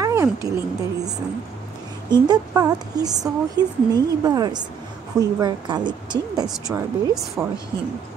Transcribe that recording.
I am telling the reason. In the path he saw his neighbors who were collecting the strawberries for him.